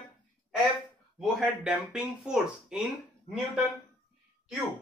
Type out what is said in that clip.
F वो है damping force in newton, Q।